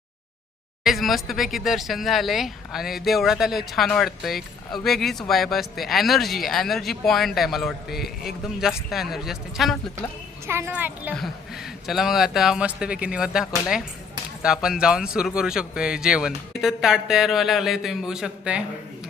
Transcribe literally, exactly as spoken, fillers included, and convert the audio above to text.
तेच मस्तपैकी दर्शन झालंय आणि देवळात आले छान वाटतं, एक वेगळीच वाईब असते, energy energy point आहे मला वाटते, एकदम जास्त एनर्जी असते. छान वाटलं तुला? छान वाटलं. चला मग आता मस्तपैकी निवद दाखवलाय, आता आपण जाऊन सुरू करू शकतोय जेवण. इथं ताट तयार व्हायला लागलंय, तुम्ही बघू शकताय.